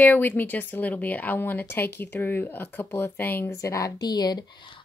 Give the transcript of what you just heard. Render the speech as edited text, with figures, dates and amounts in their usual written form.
Bear with me just a little bit. I want to take you through a couple of things that I did.